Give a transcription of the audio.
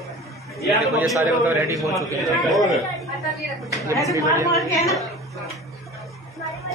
ये देखो ये सारे मतलब रेडी हो चुके हैं। ये मम्मी।